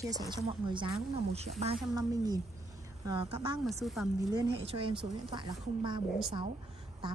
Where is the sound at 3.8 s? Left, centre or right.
Centre.